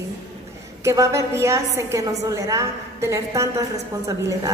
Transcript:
Que va a haber días en que nos dolerá tener tantas responsabilidades.